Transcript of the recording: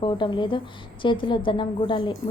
పోవటం లేదు. చేతిలో ధనం కూడా.